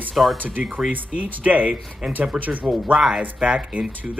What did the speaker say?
Start to decrease each day and temperatures will rise back into the